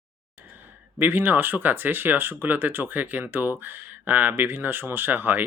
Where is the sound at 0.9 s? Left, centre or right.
Right.